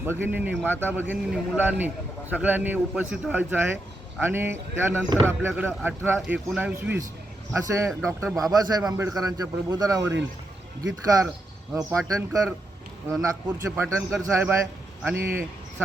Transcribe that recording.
भगिनींनी, माता भगिनींनी, मुलांनी सगळ्यांनी उपस्थित राहायचं आहे. आणि त्यानंतर आपल्याकडं 18, 19, 20 असे डॉक्टर बाबासाहेब आंबेडकरांच्या प्रबोधनावरील गीतकार पाटणकर, नागपूरचे पाटणकर साहेब आहे आणि.